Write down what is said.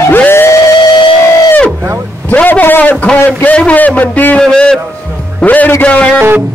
Woo! Double arm climb, Gabriel Medina. Way to go, Aaron.